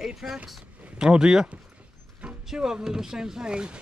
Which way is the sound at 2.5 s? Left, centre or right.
Centre.